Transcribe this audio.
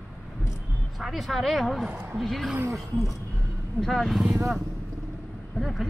ꯁꯥꯗꯤ ꯁꯥꯔꯦ ꯍꯧꯖꯤꯛꯁꯤꯗꯤ ꯅꯨꯡꯁꯥꯁꯤꯗꯤꯕ ꯐꯖꯅ ꯈꯖꯤꯛ꯫